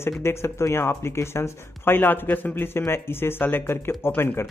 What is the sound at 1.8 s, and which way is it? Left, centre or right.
A man's voice, left.